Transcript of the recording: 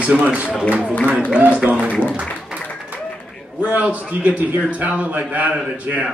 So much. Have a wonderful night. My name's Donald Wong. Where else do you get to hear talent like that at a jam?